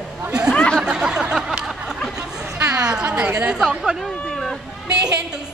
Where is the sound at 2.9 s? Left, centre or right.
Centre.